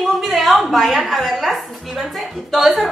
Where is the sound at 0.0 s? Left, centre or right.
Centre.